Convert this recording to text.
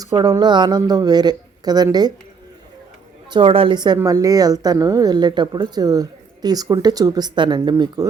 తీసుకోవడంలో ఆనందం వేరే కదండి. చూడాలి సార్, మళ్ళీ వెళ్తాను. వెళ్ళేటప్పుడు తీసుకుంటే చూపిస్తానండి మీకు.